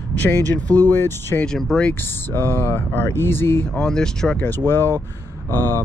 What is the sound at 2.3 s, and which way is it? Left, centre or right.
Speech, left.